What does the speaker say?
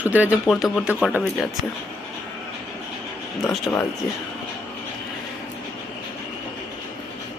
সুতরাং পড়তে পড়তে কটা বেজে যাচ্ছে, 10টা বাজছে।